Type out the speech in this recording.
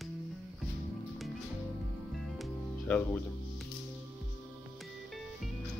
Сейчас будем.